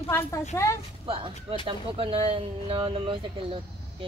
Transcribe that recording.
Falta hacer. Pues tampoco no me gusta que lo.